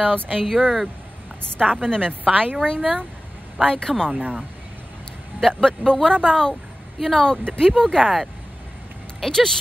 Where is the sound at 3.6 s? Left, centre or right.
Left.